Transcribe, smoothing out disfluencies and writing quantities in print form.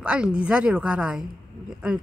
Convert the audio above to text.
빨리 네 자리로 가라.